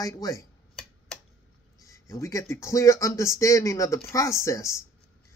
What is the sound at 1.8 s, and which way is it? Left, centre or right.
Speech, centre.